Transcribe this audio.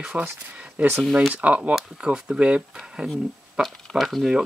First. There's some nice artwork of the web and back of New York.